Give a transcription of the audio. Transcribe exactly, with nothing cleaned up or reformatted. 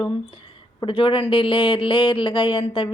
ఇప్పుడు చూడండి, లేయర్ లేయర్లుగా ఎంత.